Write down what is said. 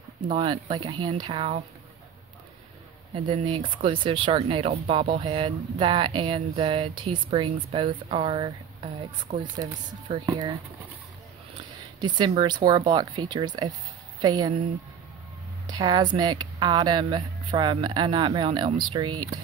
Not like a hand towel. And then the exclusive Sharknado bobblehead. That and the Teesprings both are exclusives for here. December's Horror Block features a Fantasmic item from A Nightmare on Elm Street.